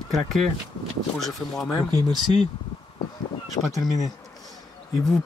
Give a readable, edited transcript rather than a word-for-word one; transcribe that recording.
Craquer, que je fais moi-même. Ok, merci. Je n'ai pas terminé. Et vous